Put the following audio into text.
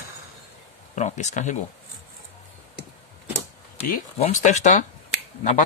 Pronto, descarregou. E vamos testar na